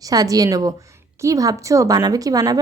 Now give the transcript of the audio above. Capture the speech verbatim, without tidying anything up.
সাজিয়ে নেব। কি ভাবছো, বানাবে কি বানাবে?